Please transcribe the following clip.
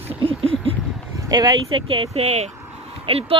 Eva dice que ese el